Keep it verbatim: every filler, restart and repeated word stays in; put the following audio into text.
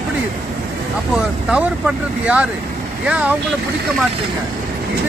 எப்படி? அப்போ தவறு பண்றது யாரு? ஏன் அவங்கள பிடிக்க மாட்டீங்க? இது.